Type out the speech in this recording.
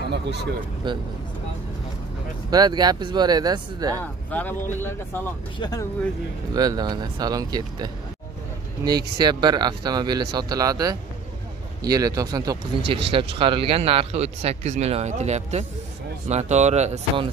Ana qilish kerak. Bo'ldi. Брат, gapingiz bor edi sizda. Ha, Zarabog'liklarga salom. Bo'ldi, mana salom ketdi. Nexia 1 avtomobili sotiladi. Yili 99-yil ishlab chiqarilgan, narxi 38 million aytilyapti. Motori soni.